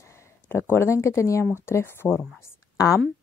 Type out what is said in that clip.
Recuerden que teníamos tres formas: am,